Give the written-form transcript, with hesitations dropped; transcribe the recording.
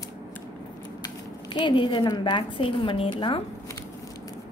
Okay, இதை நம்ம back சைடும் பண்ணிடலாம்.